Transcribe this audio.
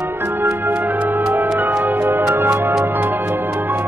(no speech)